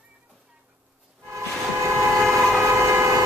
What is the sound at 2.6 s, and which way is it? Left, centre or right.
Train, right.